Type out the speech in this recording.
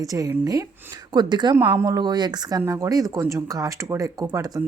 చేయండి. కొద్దిగా మామూలుగా ఎగ్స్ కన్నా కూడా ఇది కొంచెం కాస్ట్ కూడా ఎక్కువ పడుతుంది.